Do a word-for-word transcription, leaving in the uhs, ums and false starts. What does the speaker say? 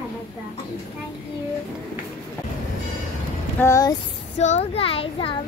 Thank you. So guys.